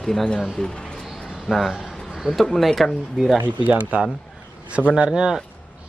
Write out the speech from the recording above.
Betinanya nanti. Nah, untuk menaikkan birahi pejantan sebenarnya.